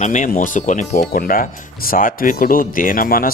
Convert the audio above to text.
మనమే మోసుకొని పోకుండా సాత్వికుడు, దీనమనస్సుడు.